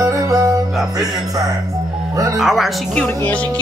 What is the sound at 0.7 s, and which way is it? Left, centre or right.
Music, centre.